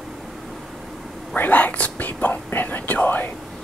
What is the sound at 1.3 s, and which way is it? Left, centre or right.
Whispering, left.